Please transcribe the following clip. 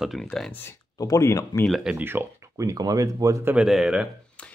Statunitensi. Topolino 1018. Quindi, come potete vedere,